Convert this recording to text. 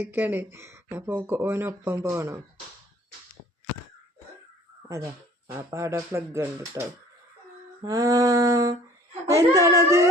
ാണ്. അപ്പോൾ ഓനൊപ്പം പോകണം. അതാ അപ്പം അവിടെ പ്ലഗ് ഉണ്ട് കേട്ടോ. ആ, എന്താണത്?